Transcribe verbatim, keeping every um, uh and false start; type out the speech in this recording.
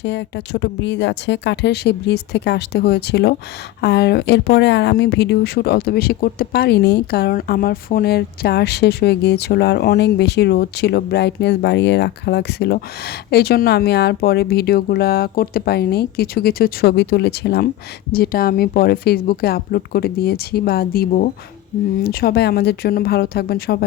একটা ছোট ব্রিজ আছে কাঠের, সেই ব্রিজ থেকে আসতে হয়েছিল। আর এরপরে আর আমি ভিডিও শ্যুট অত বেশি করতে পারিনি, কারণ আমার ফোনের চার্জ শেষ হয়ে গিয়েছিলো আর অনেক বেশি রোদ ছিল, ব্রাইটনেস বাড়িয়ে রাখা লাগছিল। এই জন্য আমি আর পরে ভিডিওগুলো করতে পারিনি। কিছু কিছু ছবি তুলেছিলাম, যেটা আমি পরে ফেসবুকে আপলোড করে দিয়েছি বা দিব। সবাই আমাদের জন্য ভালো থাকবেন সবাই।